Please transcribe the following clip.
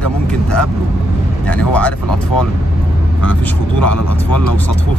ممكن تقابله، يعني هو عارف الأطفال فما فيش خطورة على الأطفال لو صادفوه.